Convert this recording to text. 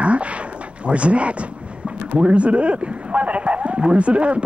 Huh? Where's it at? Where's it at? 135. Where's it at?